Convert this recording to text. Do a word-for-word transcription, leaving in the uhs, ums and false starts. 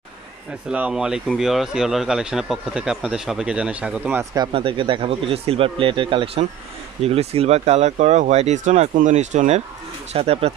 আসসালামু আলাইকুম ভিউয়ার্স, ইয়েলোর কালেকশনের পক্ষ থেকে আপনাদের সবাইকে জানাই স্বাগতম। আজকে আপনাদেরকে দেখাবো কিছু সিলভার প্লেটের কালেকশন, যেগুলি সিলভার কালার করা হোয়াইট স্টোন আর কুন্দন স্টোনের সাথে আপনার।